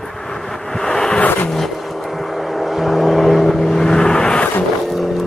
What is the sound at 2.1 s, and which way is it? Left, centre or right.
Vehicle, centre.